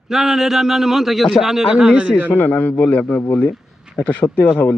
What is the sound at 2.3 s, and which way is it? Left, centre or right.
Speech, left.